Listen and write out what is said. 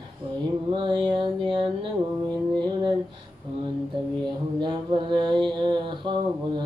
وإما يأتينكم مني هدى فمن تبع هداي فلا خوف.